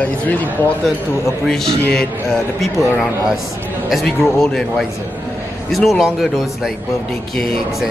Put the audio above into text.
It's really important to appreciate the people around us as we grow older and wiser. It's no longer those like birthday cakes.